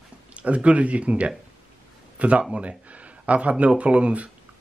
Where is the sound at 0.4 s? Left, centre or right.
Right.